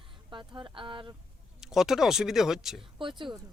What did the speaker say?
পাথর আর কতটা অসুবিধে হচ্ছে? প্রচুর।